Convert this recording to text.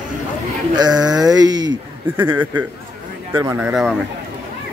¡Ey! Hermana, grábame.